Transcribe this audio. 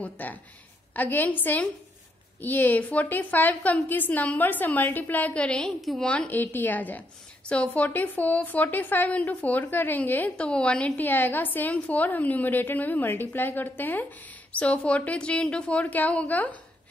होता है। Again same, ये 45 को हम किस नंबर से मल्टीप्लाई करें कि 180 आ जाए। सो 44 45 इंटू 4 करेंगे तो वो 180 आएगा। सेम 4 हम न्यूमरेटर में भी मल्टीप्लाई करते हैं। सो 43 इंटू 4 क्या होगा?